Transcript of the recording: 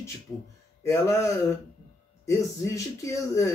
Tipo, ela exige que